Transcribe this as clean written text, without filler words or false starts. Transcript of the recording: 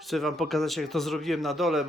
Chcę wam pokazać, jak to zrobiłem na dole.